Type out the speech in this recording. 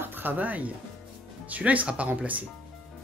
Travail, celui-là, il ne sera pas remplacé.